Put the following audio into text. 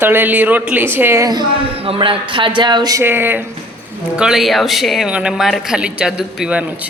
તળેલી રોટલી છે, હમણાં ખાજા આવશે, કળી આવશે અને મારે ખાલી ચા દૂધ પીવાનું છે.